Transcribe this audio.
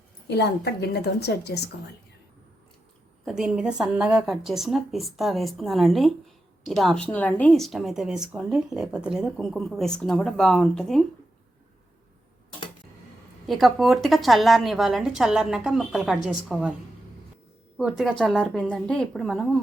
ఇలా అంతా గిన్నెతో సెట్ చేసుకోవాలి. దీని మీద సన్నగా కట్ చేసిన పిస్తా వేస్తున్నానండి. ఇది ఆప్షనల్ అండి, ఇష్టమైతే వేసుకోండి, లేకపోతే లేదు. కుంకుమ వేసుకున్నా కూడా బాగుంటుంది. ఇక పూర్తిగా చల్లారనివ్వాలండి. చల్లారినాక ముక్కలు కట్ చేసుకోవాలి. పూర్తిగా చల్లారిపోయిందండి. ఇప్పుడు మనం